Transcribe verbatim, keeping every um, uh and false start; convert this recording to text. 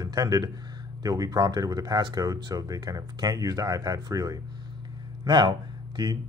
Intended, they will be prompted with a passcode, so they kind of can't use the iPad freely. Now, the